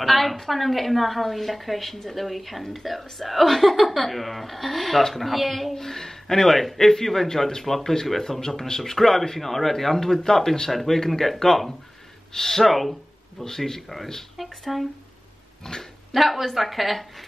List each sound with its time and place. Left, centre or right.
0.0 s a woman's voice: centre
5.8 s a man's voice: centre
8.9 s a man's voice: centre
10.7 s a woman's voice: centre
13.4 s a man's voice: centre
14.3 s speech: centre
15.7 s speech: centre
16.1 s a woman's voice: centre